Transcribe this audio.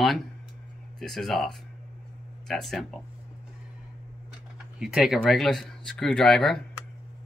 On, this is off. That simple. You take a regular screwdriver.